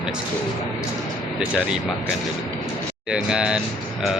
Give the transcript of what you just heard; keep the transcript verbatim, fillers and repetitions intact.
Let's go. Kita cari makan dulu. Dengan uh,